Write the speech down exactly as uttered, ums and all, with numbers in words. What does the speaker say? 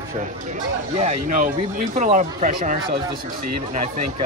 Sure. Yeah, you know, we, we put a lot of pressure on ourselves to succeed, and I think. Uh,